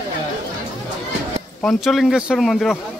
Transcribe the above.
ପଞ୍ଚଲିଙ୍ଗେଶ୍ୱର ମନ୍ଦିର।